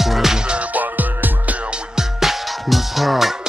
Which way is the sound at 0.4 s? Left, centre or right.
Right.